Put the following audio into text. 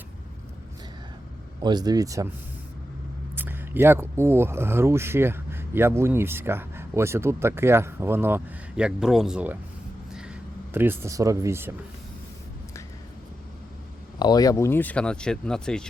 Ось дивіться. Як у груші Яблунівська. Ось отут таке воно як бронзове. 348. Але Яблунівська на цей